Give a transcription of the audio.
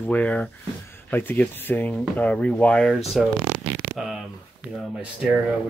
Wear. I like to get the thing rewired, so you know, my stereo.